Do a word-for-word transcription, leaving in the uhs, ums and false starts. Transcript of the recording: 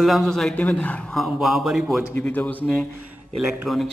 Society में वहाँ वहाँ पर ही पहुँच गई थी जब उसने इलेक्ट्रॉनिक।